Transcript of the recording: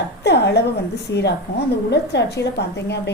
ரத்த அளவை வந்து சீராக்கும். அந்த உலர் திராட்சையில் பார்த்தீங்க.